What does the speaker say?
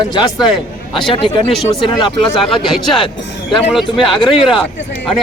जास्त आहे, अशा ठिकाणी शिवसेनेला आपल्या जागा घ्यायच्या आहेत. त्यामुळे तुम्ही आग्रही राहा आणि.